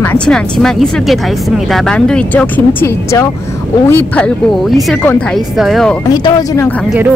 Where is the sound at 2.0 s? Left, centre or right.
Centre.